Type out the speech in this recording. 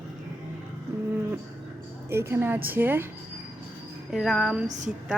এইখানে আছে রাম, সীতা।